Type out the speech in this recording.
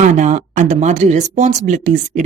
ஆனா அந்த மாதிரி ரெஸ்பான்சிபிலிட்டிஸ்.